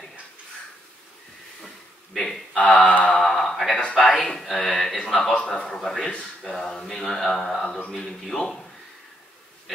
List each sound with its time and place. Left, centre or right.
2.1 s mantra: centre
2.5 s mantra: left
3.2 s a sound: centre
3.9 s speech: centre
4.9 s mantra: centre